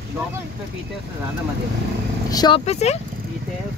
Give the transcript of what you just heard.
Shop पे पीते हैं उससे ज़्यादा मज़े। शॉप पे से पीते हैं।